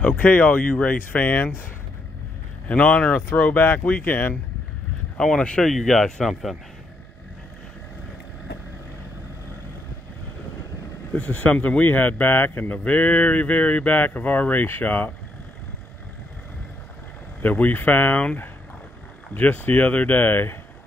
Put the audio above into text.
Okay, all you race fans, in honor of Throwback Weekend, I want to show you guys something. This is something we had back in the very, very back of our race shop that we found just the other day.